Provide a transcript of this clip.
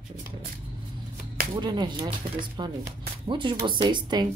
Cura energética desse planeta. Muitos de vocês têm.